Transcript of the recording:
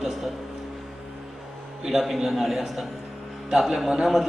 असतात, इडा पिंगला नाड्या असतात. तर आपल्या मनामधल्या.